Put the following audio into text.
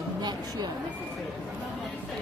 Next year.